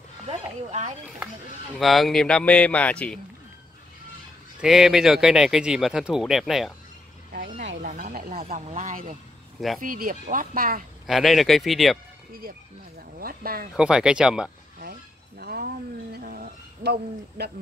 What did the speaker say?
Rất là yêu ái đến phụ nữ đúng không? Vâng, niềm đam mê mà chị. Thế bây giờ cây này cây gì mà thân thủ đẹp này ạ? Cái này là nó lại là dòng lai rồi. Dạ. Phi điệp Watt 3. À đây là cây phi điệp. Phi điệp mà dòng Watt 3. Không phải cây trầm ạ. Đấy, nó bông đậm.